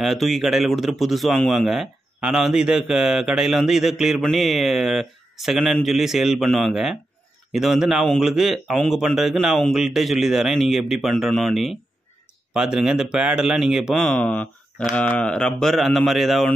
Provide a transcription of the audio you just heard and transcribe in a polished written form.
தூக்கி கடையில் கொடுத்துட்டு புதுசு வாங்குவாங்க. ஆனால் வந்து இதை கடையில் வந்து இதை கிளியர் பண்ணி செகண்ட் ஹேண்ட் சொல்லி சேல் பண்ணுவாங்க. இதை வந்து நான் உங்களுக்கு அவங்க பண்ணுறதுக்கு நான் உங்கள்கிட்ட சொல்லி தரேன், நீங்கள் எப்படி பண்ணுறணும்னு பார்த்துருங்க. இந்த பேடெல்லாம் நீங்கள் இப்போ ரப்பர் அந்த மாதிரி ஏதாவது.